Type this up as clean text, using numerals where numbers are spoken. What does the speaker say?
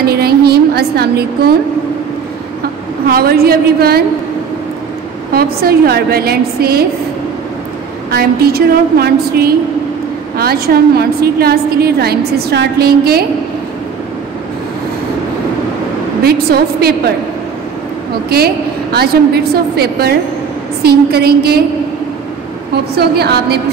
Rahim. Assalamu alaikum. How are you everyone? Hope so you are well and safe. I am teacher of Montessori. आज हम Montessori class के लिए rhyme से start लेंगे। Bits of paper. Okay, आज हम bits of paper सिंग करेंगे। Hope so कि आपने भी।